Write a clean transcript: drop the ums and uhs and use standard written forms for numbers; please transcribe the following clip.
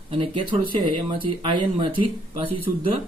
અને કેથોડ છે એમાંથી આયર્નમાંથી પાછી શુદ્ધ.